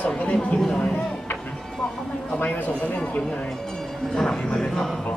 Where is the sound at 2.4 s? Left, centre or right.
Left.